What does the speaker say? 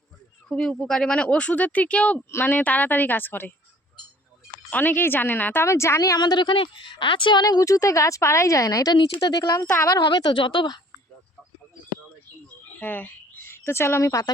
খুবই উপকারী, মানে ওষুধের থেকেও মানে তাড়াতাড়ি কাজ করে। অনেকেই জানে না, তা আমি জানি আমাদের ওখানে আছে অনেক উঁচুতে গাছ, পারাই যায় না। এটা নিচুতে দেখলাম, তো আবার হবে তো যত। হ্যাঁ, তো চলো আমি পাতা।